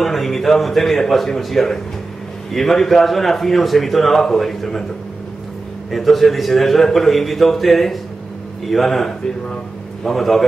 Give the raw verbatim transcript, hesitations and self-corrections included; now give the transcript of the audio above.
Nos imitábamos un tema y después hacíamos el cierre. Y Mario Cayón afina un semitono abajo del instrumento. Entonces él dice, yo después los invito a ustedes y van a... Vamos a tocar.